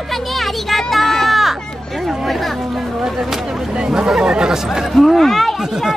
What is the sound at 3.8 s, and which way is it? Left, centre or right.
Speech, centre.